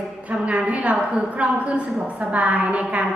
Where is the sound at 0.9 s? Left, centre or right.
Centre.